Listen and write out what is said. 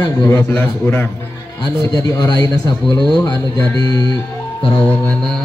12 orang. Anu jadi oraina 10, anu jadi terowonganna.